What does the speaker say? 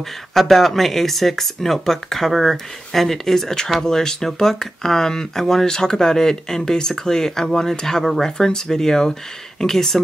About my A6 notebook cover, and it is a traveler's notebook. I wanted to talk about it, and basically I wanted to have a reference video in case